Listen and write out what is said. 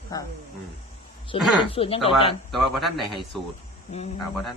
ค่ะ สูตรนี้เป็นสูตรยัง แต่ว่า ไงอาจารย์ แต่ว่าบ่ท่านได้ให้สูตร บ่ท่าน